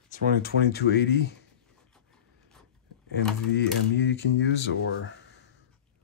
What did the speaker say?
It's running 2280 NVMe you can use, or